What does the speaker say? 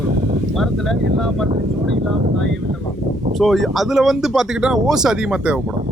மரத்தில் எல்லா மரத்துலையும் சோடை இல்லாமல் காயை விட்டலாம். ஸோ அதில் வந்து பார்த்துக்கிட்டா ஓஸ் அதிகமாக தேவைப்படும்.